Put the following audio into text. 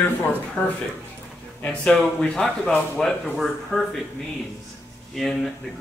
Therefore perfect. And so we talked about what the word perfect means in the